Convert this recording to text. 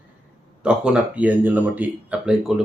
তখন আপনি অ্যাঞ্জেল নাম্বারটি অ্যাপ্লাই করলে।